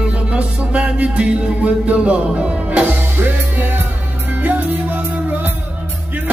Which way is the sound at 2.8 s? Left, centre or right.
Right.